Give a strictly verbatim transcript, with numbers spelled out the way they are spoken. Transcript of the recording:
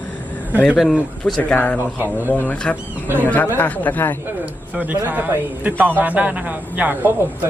อันนี้เป็นผู้จัดการของวงนะครับนี่นะครับอ่ะทักทาย สวัสดีครับ ติดต่องานได้นะครับ อยาก เพราะผมเคย